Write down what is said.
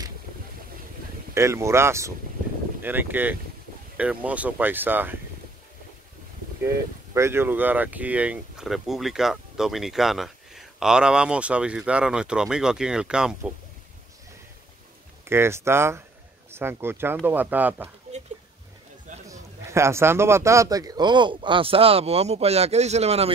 El Murazo. Miren qué hermoso paisaje. Qué bello lugar aquí en República Dominicana. Ahora vamos a visitar a nuestro amigo aquí en el campo, que está sancochando batata. Asando batata. Oh, asada, pues vamos para allá. ¿Qué dice la hermana mía?